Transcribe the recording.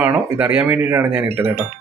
ആണോ? ഇതറിയാൻ വേണ്ടിയിട്ടാണ് ഞാൻ ഇട്ടത് കേട്ടോ.